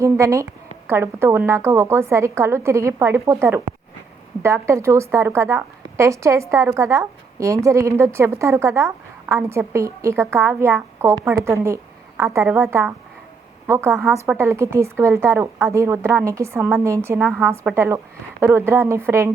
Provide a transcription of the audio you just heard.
జరిగిందని? కడుపుతో ఉన్నాక ఒక్కోసారి కళ్ళు తిరిగి పడిపోతారు. డాక్టర్ చూస్తారు కదా, టెస్ట్ చేస్తారు కదా, ఏం జరిగిందో చెబుతారు కదా అని చెప్పి ఇక కావ్య కోప్పడుతుంది. ఆ తర్వాత ఒక హాస్పిటల్కి తీసుకువెళ్తారు. అది రుద్రానికి సంబంధించిన హాస్పిటల్. రుద్రాని ఫ్రెండ్.